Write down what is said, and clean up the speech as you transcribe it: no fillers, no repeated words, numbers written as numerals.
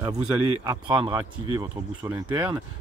Vous allez apprendre à activer votre boussole interne.